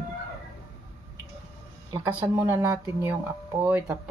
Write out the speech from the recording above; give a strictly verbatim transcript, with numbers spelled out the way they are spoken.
Lakasan muna natin yung apoy. Tapos,